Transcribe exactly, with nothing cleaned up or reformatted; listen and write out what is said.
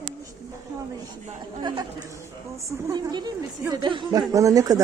Geleyim mi size de? Bak bana ne kadar.